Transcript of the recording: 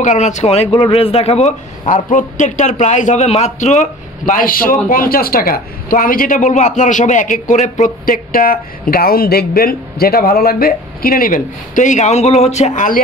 কারণ আজকে অনেকগুলো ড্রেস দেখাবো আর প্রত্যেকটার প্রাইস হবে মাত্র 2250 টাকা। তো আমি যেটা বলবো, আপনারা সবাই এক এক করে প্রত্যেকটা গাউন দেখবেন, যেটা ভালো লাগবে কিনে নেবেন। তো এই গাউনগুলো হচ্ছে আলিয়া।